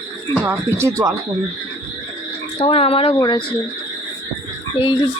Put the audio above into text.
পিঠে জল পড়ে। তখন আমারও পড়েছে। এই।